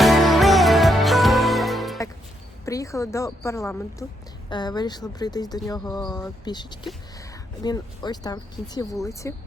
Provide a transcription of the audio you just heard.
Так, приїхали до парламенту, вирішили пройтись до нього пішечки. Він ось там в кінці вулиці.